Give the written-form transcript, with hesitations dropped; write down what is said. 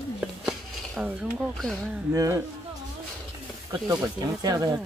Ờ, rong có cửa à. Nè, có tôi có chẳng sao.